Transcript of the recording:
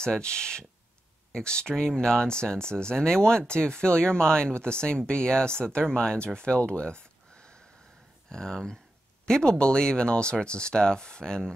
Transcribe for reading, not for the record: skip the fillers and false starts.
Such extreme nonsenses, and they want to fill your mind with the same BS that their minds are filled with. People believe in all sorts of stuff, and